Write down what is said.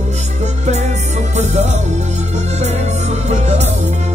Te peço perdão, te peço perdão.